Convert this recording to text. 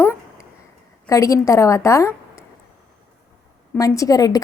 కడిగిన తర్వాత మంచిగా రెడ్.